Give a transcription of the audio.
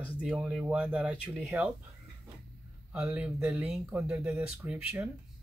That's the only one that actually helped. I'll leave the link under the description.